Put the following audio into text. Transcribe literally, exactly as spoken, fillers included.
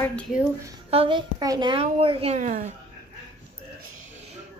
Part two of it. Right now we're gonna.